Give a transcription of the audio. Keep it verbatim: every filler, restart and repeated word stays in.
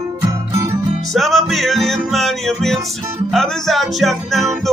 Some are building monuments, others are chopping down.